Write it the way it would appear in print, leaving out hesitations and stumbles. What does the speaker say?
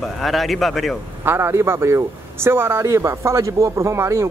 Arariba Abreu. Arariba Abreu. Seu Arariba, fala de boa pro Romarinho.